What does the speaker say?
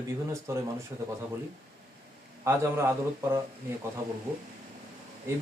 বিভিন্ন স্তরে মানুষের সাথে কথা বলি। আজ আমরা আদালত পাড়া নিয়ে কথা বলবো। এই।